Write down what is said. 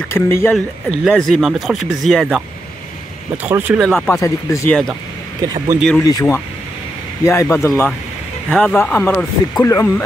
الكمية اللازمة، ما تدخلش بزيادة، ما تدخلش la pâte هذيك بزيادة كي نحبوا نديروا les joints. يا عباد الله، هذا أمر في كل.